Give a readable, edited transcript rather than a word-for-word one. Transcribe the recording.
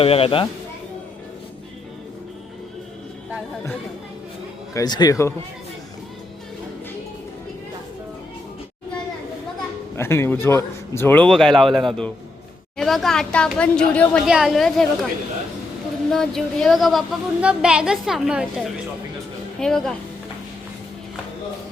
जाऊया काय आता? काय हो? आणि झोळो बघ काय लावला ना तो. हे बघा, आता आपण जुडिओ मध्ये आलोय. हे बघा, पूर्ण जुडिओ. हे बघा, बाप्पा पूर्ण बॅगच सांभाळतात. हे बघा.